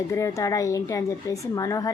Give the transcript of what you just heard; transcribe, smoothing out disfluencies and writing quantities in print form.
దగ్గర అవుతాడా ఏంటి అని చెప్పేసి మనోహర్.